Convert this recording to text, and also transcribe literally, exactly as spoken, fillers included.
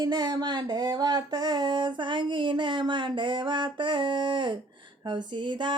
मांडवात, सांगीन मांडवात हौशीदा.